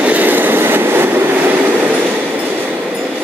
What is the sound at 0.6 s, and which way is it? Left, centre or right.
Train, right.